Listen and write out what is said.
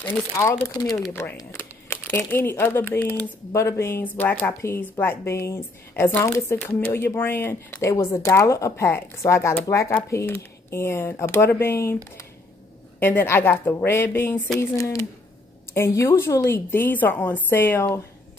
And it's all the Camellia brand. And any other beans, butter beans, black eyed peas, black beans, as long as the Camellia brand, they was $1 a pack. So I got a black eyed pea and a butter bean. And then I got the red bean seasoning. And usually these are on sale.